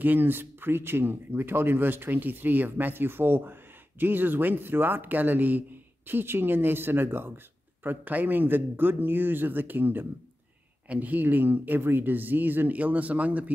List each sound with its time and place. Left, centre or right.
0.0 s speech: right